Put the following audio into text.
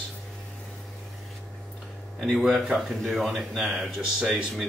Any work I can do on it now just saves me